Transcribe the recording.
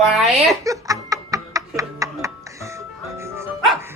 ไหว